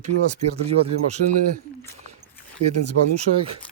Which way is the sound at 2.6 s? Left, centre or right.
Right.